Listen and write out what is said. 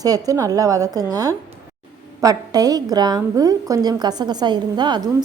சேர்த்து நல்லா வதக்குங்க. பட்டை, கிராம்பு, கொஞ்சம் கசகசா இருந்தால் அதுவும்.